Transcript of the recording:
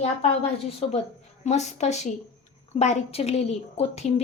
या पावभाजीसोबत मस्त अशी बारीक चिरलेली कोथिंबीर.